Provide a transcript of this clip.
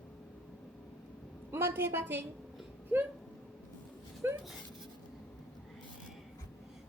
엄마한테 해봐, 제인. 응? 응?